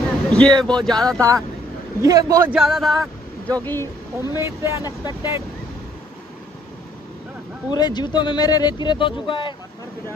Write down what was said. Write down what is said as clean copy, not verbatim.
ये बहुत ज़्यादा था, ये बहुत ज़्यादा था, जो कि उम्मीद से अनएक्सपेक्टेड। पूरे जूतों में मेरे रेती रेत हो चुका है।